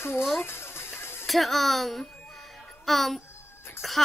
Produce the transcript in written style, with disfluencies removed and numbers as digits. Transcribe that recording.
Tool to.